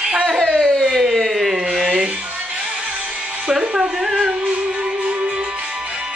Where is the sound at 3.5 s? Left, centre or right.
Centre.